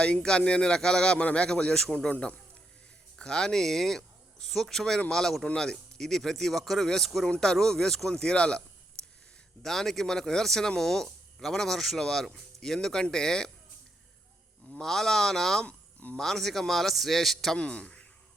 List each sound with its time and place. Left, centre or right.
0.0 s speech: centre
9.6 s speech: centre
14.7 s speech: centre
15.6 s a sound: left
16.1 s speech: centre
17.6 s speech: centre